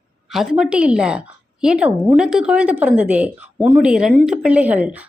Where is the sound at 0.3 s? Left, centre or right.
Centre.